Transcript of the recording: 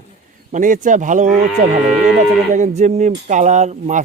মানে এর চেয়ে ভালো, ওর চেয়ে ভালো। এই বাচ্চাটা দেখেন যেমনি কালার।